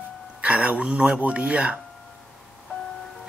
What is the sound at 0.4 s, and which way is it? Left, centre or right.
Speech, right.